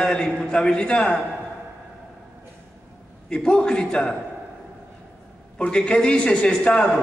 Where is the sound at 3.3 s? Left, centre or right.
Centre.